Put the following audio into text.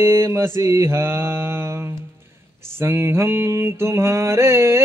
मसीहा, संघम तुम्हारे।